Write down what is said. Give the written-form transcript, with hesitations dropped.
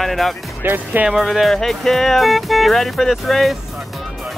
Lining up. There's Cam over there. Hey Cam, you ready for this race?